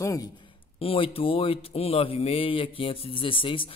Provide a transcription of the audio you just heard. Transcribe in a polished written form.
188, 196, 516.